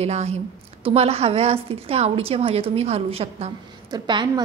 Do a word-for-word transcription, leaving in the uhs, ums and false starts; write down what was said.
आहे. तुम्हाला हव्या असतील त्या आवडीच्या भाज्या तुम्ही घालू शकता. तर पॅनमध्ये.